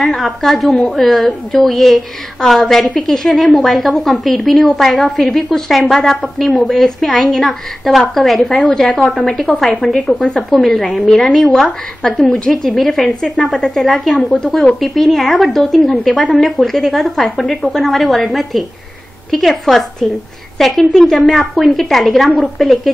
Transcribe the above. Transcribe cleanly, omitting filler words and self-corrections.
आपका जो ये वेरिफिकेशन है मोबाइल का वो कंप्लीट भी नहीं हो पाएगा। फिर भी कुछ टाइम बाद आप अपने मोबाइल इसमें आएंगे ना, तब आपका वेरीफाई हो जाएगा ऑटोमेटिक और 500 टोकन सबको मिल रहे हैं। मेरा नहीं हुआ, बाकी मुझे मेरे फ्रेंड से इतना पता चला कि हमको तो कोई OTP नहीं आया, बट 2-3 घंटे बाद हमने खोल के देखा तो 500 टोकन हमारे वॉलेट में थे। ठीक है, first thing. Second thing, जब मैं आपको इनके टेलीग्राम ग्रुप पे लेके